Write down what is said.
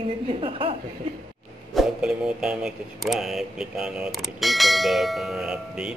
Huwag kalimutan mag-subscribe, click on notification bell for more updates.